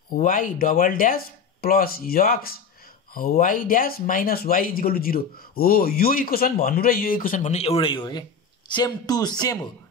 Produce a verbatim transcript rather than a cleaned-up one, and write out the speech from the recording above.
Y double dash plus x Y dash minus Y is equal to zero हो। यो equation भन्नु र यो equation भन्नु एउटै हो कि, same to same हो।